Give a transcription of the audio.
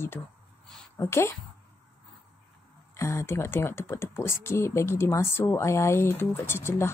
tu. Okey. Tengok-tengok, tepuk-tepuk sikit bagi dia masuk air-air tu kat celah.